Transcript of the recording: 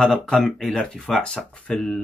هذا القمع إلى ارتفاع سقف.